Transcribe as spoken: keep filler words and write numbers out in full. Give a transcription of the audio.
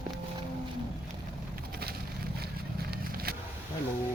Hello.